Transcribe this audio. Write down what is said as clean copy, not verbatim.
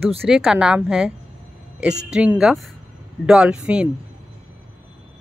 दूसरे का नाम है string of dolphin.